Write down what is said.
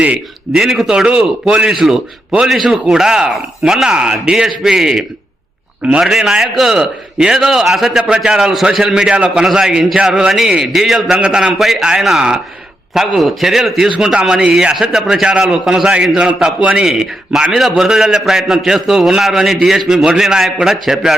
దీనికి తోడు పోలీసులు కూడా మొన్న డిఎస్పి మురళీ నాయక్ ఏదో అసత్య ప్రచారాలు సోషల్ మీడియాలో కొనసాగించారు అని డీజిల్ దొంగతనంపై ఆయన తగు చర్యలు తీసుకుంటామని, ఈ అసత్య ప్రచారాలు కొనసాగించడం తప్పు అని మా మీద బురద జల్లే ప్రయత్నం చేస్తూ ఉన్నారు అని డిఎస్పి మురళీ నాయక్ కూడా చెప్పాడు.